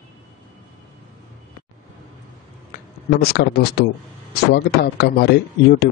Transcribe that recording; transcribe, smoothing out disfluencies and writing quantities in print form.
नमस्कार दोस्तों, स्वागत है आपका हमारे YouTube।